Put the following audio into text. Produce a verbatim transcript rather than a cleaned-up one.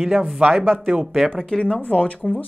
Vai bater o pé para que ele não volte com você.